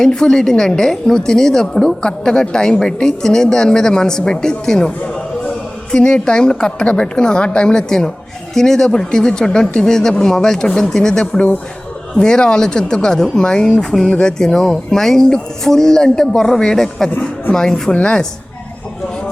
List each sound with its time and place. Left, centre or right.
0.1 s a woman's voice: centre
5.9 s a woman's voice: left